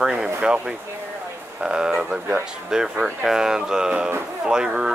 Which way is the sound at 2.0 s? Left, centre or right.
Right.